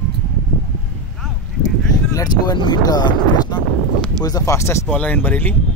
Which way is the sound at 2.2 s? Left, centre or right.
Left.